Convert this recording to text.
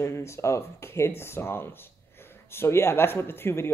Of kids songs. So yeah, that's what the two videos.